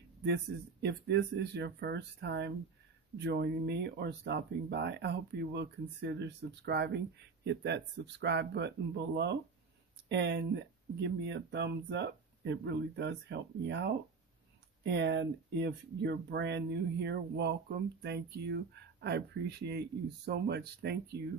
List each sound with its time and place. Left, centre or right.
0.2 s speech: right